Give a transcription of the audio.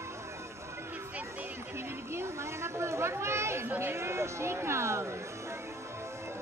She came into view, lining up for the runway, and here she comes.